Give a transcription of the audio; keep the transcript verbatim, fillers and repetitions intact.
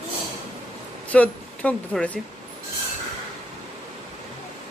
सो ठोक दो थोड़े सी।